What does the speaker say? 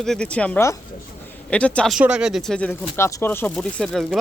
দিচ্ছি আমরা, এটা 400 টাকায় দিচ্ছে। এই যে দেখুন কাজ করা সব বুটিক্সের ড্রেসগুলো।